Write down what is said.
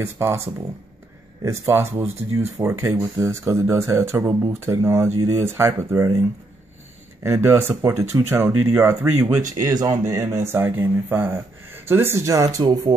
It's possible. It's possible to use 4K with this because it does have turbo boost technology. It is hyperthreading. And it does support the 2-channel DDR3, which is on the MSI Gaming 5. So this is John 204.